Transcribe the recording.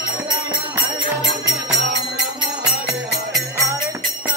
Hare Rama, Hare Rama, Rama Rama, Hare Hare. Hare Krishna.